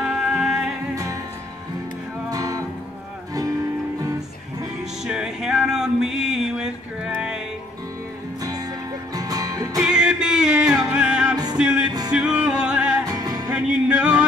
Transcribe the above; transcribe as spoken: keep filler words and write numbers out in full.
Oh, you sure handled me with grace. But in the end, I'm still a tool, and you know.